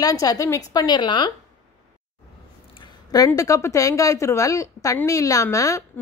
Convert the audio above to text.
எல்லாம் சேர்த்து மிக்ஸ் பண்ணிடலாம். 2 கப்பு தேங்காய் துருவல் தண்ணி இல்லாமல்.